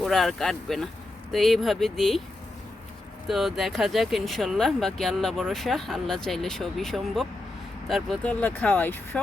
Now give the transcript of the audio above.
ওরা আর কাটবে না। তো এইভাবে দিই। তো দেখা যাক ইনশাল্লাহ, বাকি আল্লাহ ভরসা, আল্লাহ চাইলে সবই সম্ভব। তারপর তো আল্লাহ খাওয়াই।